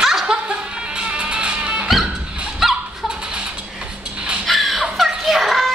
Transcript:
Fuck you.